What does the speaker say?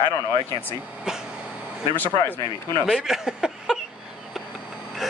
I don't know. I can't see. They were surprised, maybe. Who knows? Maybe.